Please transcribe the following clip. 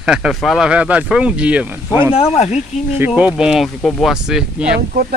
Fala a verdade, foi um dia, mano. Foi não, mas 20 minutos. Ficou bom, ficou boa a cerquinha. Não, enquanto.